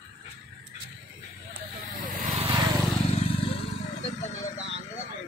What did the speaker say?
நகர் தான். அங்கே தான்.